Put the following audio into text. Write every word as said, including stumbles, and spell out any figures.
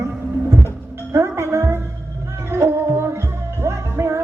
เออแต่งเลย โอ้ ไม่เอา